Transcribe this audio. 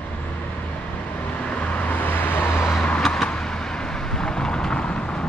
(no speech)